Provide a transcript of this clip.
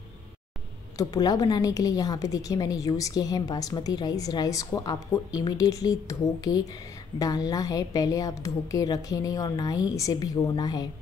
तो पुलाव बनाने के लिए यहाँ पे देखिए मैंने यूज़ किए हैं बासमती राइस। राइस को आपको इमीडिएटली धो के डालना है, पहले आप धो के रखें नहीं और ना ही इसे भिगोना है।